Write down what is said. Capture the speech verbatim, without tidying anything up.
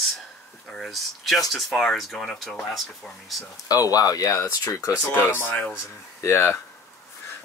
Or as just as far as going up to Alaska for me. So. Oh wow, yeah, that's true. Coast to coast. that's a lot of miles and yeah.